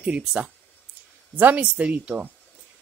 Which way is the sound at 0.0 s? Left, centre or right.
Centre.